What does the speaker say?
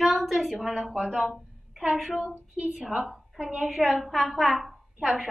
生最喜欢的活动：看书、踢球、看电视、画画、跳绳。